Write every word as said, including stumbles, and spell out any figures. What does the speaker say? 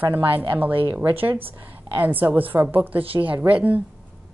Friend of mine, Emily Richards. And so it was for a book that she had written.